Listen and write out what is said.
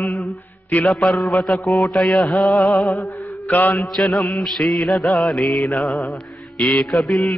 తిలపర్వతకోటయః కాంచనం శీలదానేన ఏకబిల్వ.